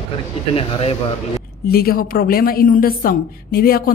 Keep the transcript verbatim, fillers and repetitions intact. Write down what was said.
Ita-nia hareba. Liga ho problema inundação, ne'ebé.